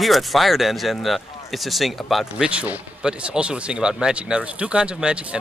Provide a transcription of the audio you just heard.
Here at Firedance, and it's a thing about ritual, but it's also a thing about magic. Now there's two kinds of magic, and